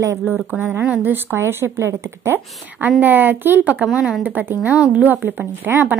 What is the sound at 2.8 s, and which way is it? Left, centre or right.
A woman's voice, right.